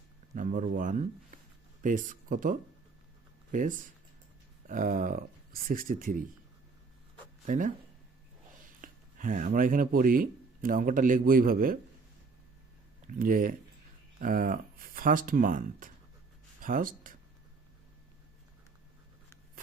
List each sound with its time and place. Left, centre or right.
0.3 s speech: right
7.4 s speech: right
13.1 s speech: right